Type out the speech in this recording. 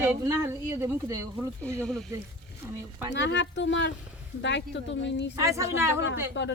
না, ইয়ে দে, মুখে দে, হলুদ, ওই যে হলুদ দে। আমি না, হাত তোমার দায়িত্ব তুমি নিছো। আয় সাবিনা, হলুদ দে।